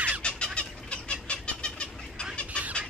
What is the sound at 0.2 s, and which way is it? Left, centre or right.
Fowl, left.